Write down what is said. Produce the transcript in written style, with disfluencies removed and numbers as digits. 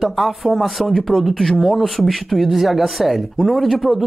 à formação de produtos monossubstituídos e HCl. O número de produtos